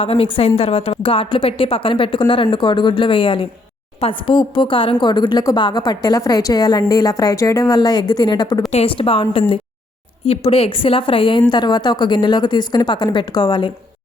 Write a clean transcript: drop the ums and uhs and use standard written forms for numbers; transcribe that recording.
బాగా మిక్స్ అయిన తర్వాత ఘాట్లు పెట్టి పక్కన పెట్టుకున్న 2 కోడిగుడ్లు వేయాలి. పసుపు, ఉప్పు, కారం కోడిగుడ్లకు బాగా పట్టేలా ఫ్రై చేయాలండి. ఇలా ఫ్రై చేయడం వల్ల ఎగ్ తినేటప్పుడు టేస్ట్ బాగుంటుంది. ఇప్పుడు ఎగ్స్ ఇలా ఫ్రై అయిన తర్వాత ఒక గిన్నెలోకి తీసుకుని పక్కన పెట్టుకోవాలి.